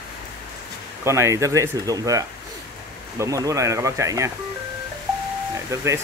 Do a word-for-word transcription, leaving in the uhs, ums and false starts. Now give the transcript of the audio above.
Con này rất dễ sử dụng thôi ạ. Bấm vào nút này là các bác chạy nha. Đấy, rất dễ.